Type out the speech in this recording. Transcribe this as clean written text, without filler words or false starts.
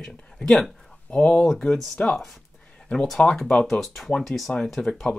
Again, all good stuff. And we'll talk about those 20 scientific publications.